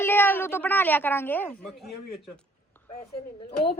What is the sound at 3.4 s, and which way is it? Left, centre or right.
Speech, left.